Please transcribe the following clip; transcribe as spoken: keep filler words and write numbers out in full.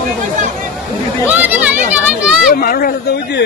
মানুষ আছে তো ওই যে।